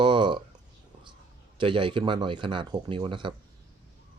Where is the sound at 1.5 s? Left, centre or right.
Right.